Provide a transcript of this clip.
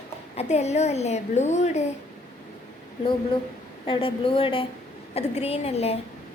അത് യെല്ലോ അല്ലേ? ബ്ലൂ ഇട്. Blue, blue എവിടെ? ബ്ലൂ എവിടെ? അത് ഗ്രീൻ അല്ലേ?